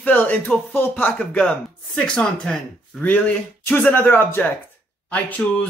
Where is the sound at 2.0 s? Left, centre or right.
Centre.